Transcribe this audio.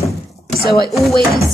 So I always